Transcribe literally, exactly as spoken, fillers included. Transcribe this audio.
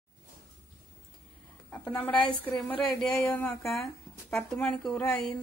അപ്പൊ നമ്മുടെ ice cream ready ആയോ നോക്കാം. പത്ത് മണിക്കൂറായി.